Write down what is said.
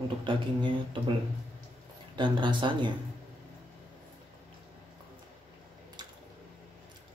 Untuk dagingnya tebel dan rasanya.